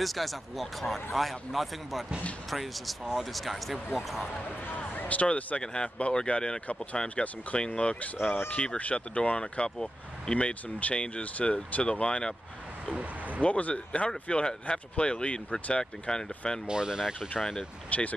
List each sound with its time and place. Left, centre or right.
0.0 s speech: centre
4.9 s speech: left
5.6 s speech: left
8.2 s speech: left
8.7 s speech: left
9.4 s speech: centre
10.3 s speech: left
13.4 s speech: left; by 16.6 s centre
16.6 s speech: centre
17.8 s speech: left